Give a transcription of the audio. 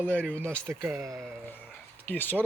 Валерій, у нас такий сорт.